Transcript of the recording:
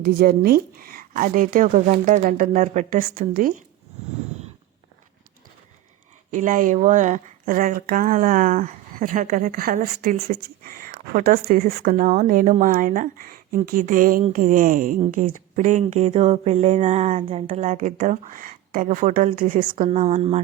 Journey. అదైతే ఒక గంట గంటన్నర పెట్టేస్తుంది. ఇలా ఏవో రకరకాల స్టిల్స్ ఇచ్చి ఫొటోస్ తీసేసుకున్నాము నేను మా ఆయన. ఇంక ఇదే ఇంక ఇప్పుడే ఇంకేదో పెళ్ళైన జంటలాగా ఇద్దరం తెగ ఫోటోలు తీసేసుకున్నాం అన్నమాట.